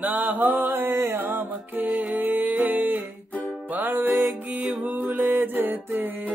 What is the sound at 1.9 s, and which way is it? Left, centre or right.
Music, right.